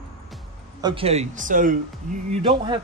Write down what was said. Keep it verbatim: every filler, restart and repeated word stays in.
Okay, so you, you don't have